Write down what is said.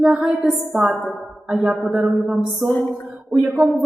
Лягайте спати, а я подарую вам сон, у якому.